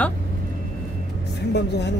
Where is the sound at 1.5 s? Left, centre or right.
Left.